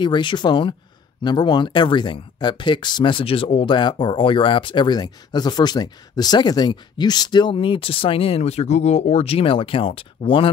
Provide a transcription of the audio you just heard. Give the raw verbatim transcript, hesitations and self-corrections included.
Erase your phone. Number one, everything. At pics, messages, old app, or all your apps, everything. That's the first thing. The second thing, you still need to sign in with your Google or Gmail account. one hundred.